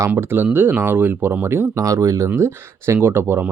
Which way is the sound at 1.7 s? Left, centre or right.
Right.